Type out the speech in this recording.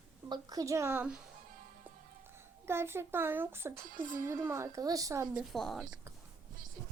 Bakacağım. Gerçekten yoksa çok üzülürüm arkadaşlar bir fark.